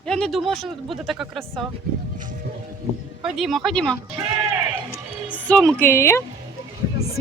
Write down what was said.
Я не думала, що тут буде така краса. Ходімо, ходімо. Сумки.